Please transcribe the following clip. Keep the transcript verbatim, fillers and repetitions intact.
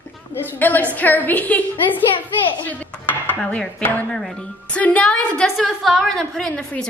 This It looks curvy. This can't fit. Wow, we are failing already. So now we have to dust it with flour and then put it in the freezer.